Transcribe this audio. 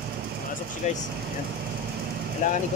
Pasok siya guys. Ayan. Kailangan.